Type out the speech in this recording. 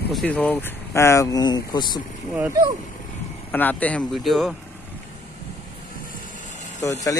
खुशी हो खुश बनाते हैं वीडियो। तो चलिए।